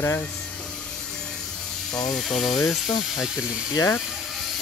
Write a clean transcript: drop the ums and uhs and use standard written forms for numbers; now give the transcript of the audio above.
Todo esto hay que limpiar.